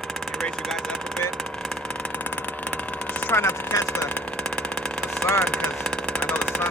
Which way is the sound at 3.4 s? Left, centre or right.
Left.